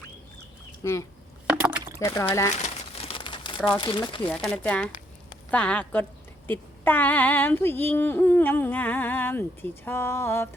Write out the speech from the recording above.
นี่ เรียบร้อยแล้ว รอกินมะเขือกันนะจ๊ะ ฝากกดติดตามผู้หญิงงามๆที่ชอบ